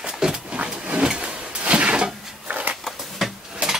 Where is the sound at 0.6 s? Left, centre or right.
Right.